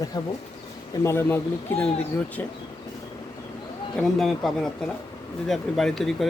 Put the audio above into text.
দেখাবো এই মালের মালগুলো কী দামে বিক্রি হচ্ছে, কেমন দামে পাবেন আপনারা যদি আপনি বাড়ি তৈরি করেন।